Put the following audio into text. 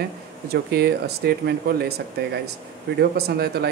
जो कि स्टेटमेंट को ले सकते हैं। गाइस, वीडियो पसंद आए तो लाइक।